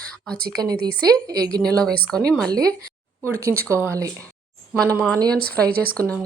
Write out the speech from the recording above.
ఆ చికెన్ని తీసి గిన్నెలో వేసుకొని మళ్ళీ ఉడికించుకోవాలి. మనం ఆనియన్స్ ఫ్రై చేసుకున్నాం.